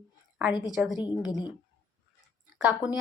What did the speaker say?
आणि तिच्या घरी गेली. काकूंनी.